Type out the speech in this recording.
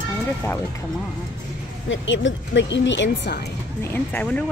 I wonder if that would come off. Look, it look like in the inside. On the inside, I wonder what.